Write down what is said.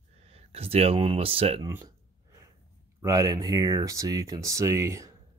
because the other one was sitting right in here, so you can see.